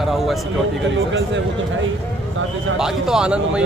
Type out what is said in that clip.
करा हुआ है सिक्योरिटी का रीज़न। बाकी तो आनंदमयी।